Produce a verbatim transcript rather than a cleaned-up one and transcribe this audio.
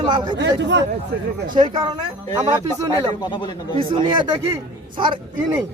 মাল খাইতে যাইতেছে। সেই কারণে আমরা পিছু নিলাম। পিছু নিয়ে দেখি স্যার ইনি।